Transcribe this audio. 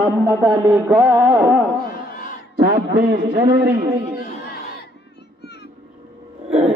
Mohammad Ali Gauhar 26 January.